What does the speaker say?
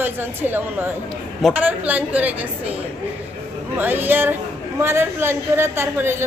9 জন ছিল মনে হয়। মারার প্ল্যান করে গেছি, ইয়ার মারার প্ল্যান করে তারপরে।